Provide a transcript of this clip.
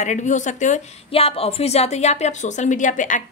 Married भी हो सकते हो, या आप ऑफिस जाते हो, या फिर आप सोशल मीडिया पे।